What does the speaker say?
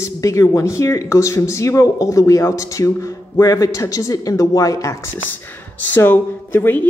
Bigger one here, it goes from 0 all the way out to wherever it touches it in the y-axis. So the radius